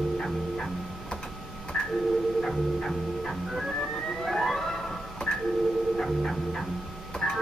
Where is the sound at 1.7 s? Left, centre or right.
Centre.